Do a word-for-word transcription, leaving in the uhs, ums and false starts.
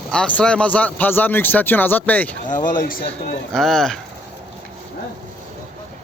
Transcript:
Aksaray maza- pazarını yükseltiyorsun Azat Bey. He valla yükselttim bu. He.